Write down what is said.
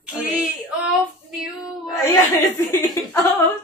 Key of New World. Iya sih. Oh.